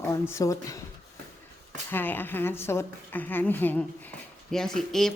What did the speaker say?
อ่อนสด ขายอาหารสด อาหารแห้ง เดี๋ยวสิเอฟ